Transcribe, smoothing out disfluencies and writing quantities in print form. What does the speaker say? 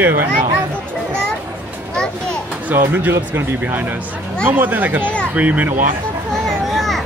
Here right now. So Minjilup's gonna be behind us. No more than like a 3-minute walk.